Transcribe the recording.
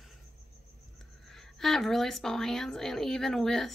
I have really small hands, and even with